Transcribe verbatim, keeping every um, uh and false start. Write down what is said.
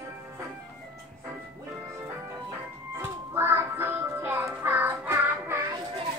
我今天超大。